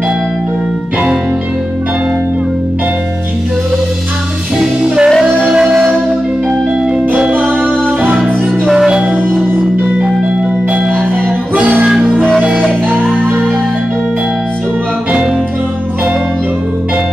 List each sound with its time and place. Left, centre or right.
4.8 s music: centre
8.7 s music: centre
11.5 s music: right